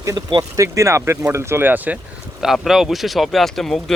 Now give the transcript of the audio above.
কিন্তু প্রত্যেক দিন আপডেট মডেল চলে আসে। তা আপনারা অবশ্যই শপে আসলে মুগ্ধ।